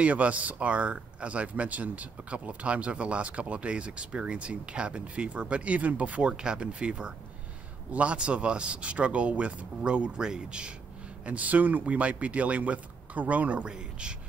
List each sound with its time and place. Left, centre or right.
0.0 s speech: right
11.2 s speech: right
13.7 s speech: centre